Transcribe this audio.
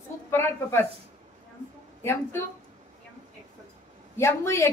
சூப்பரா இருப்ப பாரு. M to M.